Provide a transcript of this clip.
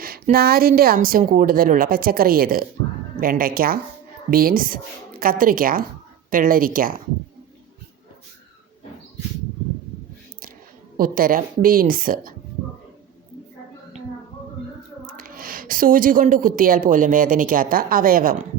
നാരിൻ്റെ അംശം കൂടുതലുള്ള പച്ചക്കറി ഏത്? വെണ്ടയ്ക്ക, ബീൻസ്, കത്രിക്ക, വെള്ളരിക്ക. ഉത്തരം ബീൻസ്. സൂചി കൊണ്ട് കുത്തിയാൽ പോലും വേദനിക്കാത്ത അവയവം?